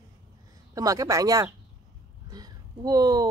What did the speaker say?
Thôi mời các bạn nha. Wow.